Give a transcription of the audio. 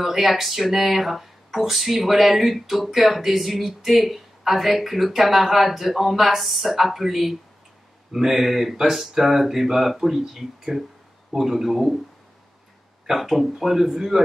Réactionnaire, poursuivre la lutte au cœur des unités avec le camarade en masse appelé. Mais basta débat politique, au dodo, car ton point de vue a